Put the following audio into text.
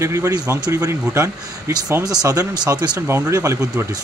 River is Wangchu River in Bhutan. It forms the southern and southwestern boundary of Alipurduar district.